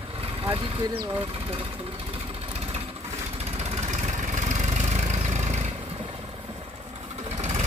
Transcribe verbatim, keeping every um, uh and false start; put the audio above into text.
आज ही के।